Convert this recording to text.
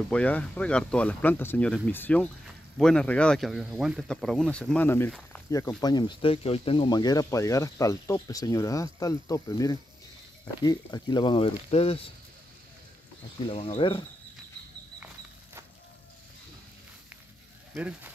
Voy a regar todas las plantas, señores. Misión buena regada que aguante hasta para una semana, miren. Y acompáñenme usted que hoy tengo manguera para llegar hasta el tope, señores, hasta el tope, miren. Aquí la van a ver ustedes. Aquí la van a ver. Miren.